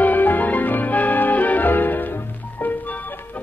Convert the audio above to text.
(no speech)